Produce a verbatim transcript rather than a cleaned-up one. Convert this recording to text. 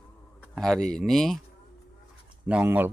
Hari ini nongol.